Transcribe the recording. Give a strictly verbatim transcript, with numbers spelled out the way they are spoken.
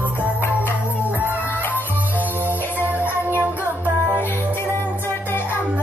이젠 안녕 goodbye. 뒤는 절대 안.